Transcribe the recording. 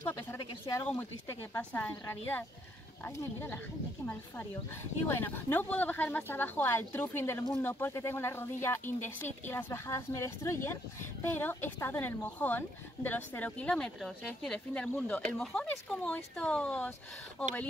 A pesar de que sea algo muy triste que pasa en realidad. Ay, me mira la gente, qué malfario. Y bueno, no puedo bajar más abajo al true fin del mundo porque tengo la rodilla in the seat y las bajadas me destruyen, pero he estado en el mojón de los 0 kilómetros, es decir, el fin del mundo. El mojón es como estos obeliscos.